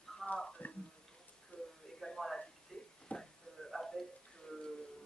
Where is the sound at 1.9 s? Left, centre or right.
Centre.